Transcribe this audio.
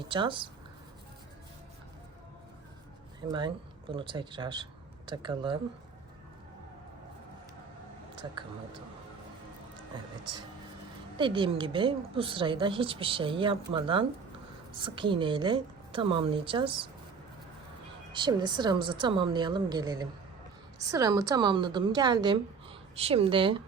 Yapacağız. Hemen bunu tekrar takalım. Takamadım. Evet. Dediğim gibi bu sırayı da hiçbir şey yapmadan sık iğne ile tamamlayacağız. Şimdi sıramızı tamamlayalım, gelelim. Sıramı tamamladım, geldim. Şimdi.